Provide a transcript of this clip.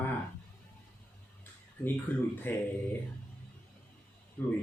อันนี้คือหลุยแท้ หลุย